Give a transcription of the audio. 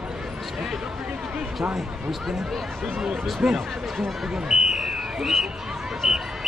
Johnny, are we spinning? Spin! Spin at the beginning.